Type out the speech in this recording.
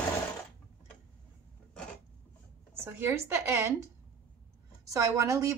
So here's the end. So I want to leave